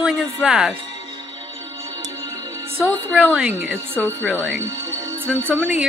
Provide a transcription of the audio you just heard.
Is that? So thrilling! It's so thrilling. It's been so many years.